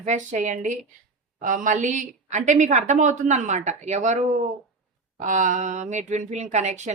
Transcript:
చేయండి. మళ్ళీ అంటే మీకు అర్థమవుతుంది అనమాట ఎవరు మీ twin flame connection.